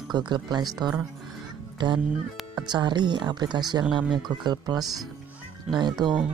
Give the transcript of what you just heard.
Google Play Store dan cari aplikasi yang namanya Google Plus. Nah, itu.